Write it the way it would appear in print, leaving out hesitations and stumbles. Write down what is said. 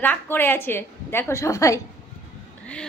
রাগ করে আছে দেখো সবাই।